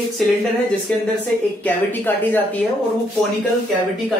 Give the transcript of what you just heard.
एक सिलेंडर है जिसके अंदर से एक कैविटी काटी जाती है और वो कोनिकल कैविटी।